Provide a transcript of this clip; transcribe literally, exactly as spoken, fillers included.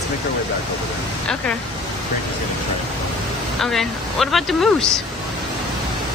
Let's make our way back over there. Okay. Frankie's gonna try it. Okay. What about the moose?